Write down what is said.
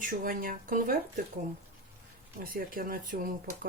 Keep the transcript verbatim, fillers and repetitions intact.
Конвертиком, ось як я на цьому показую.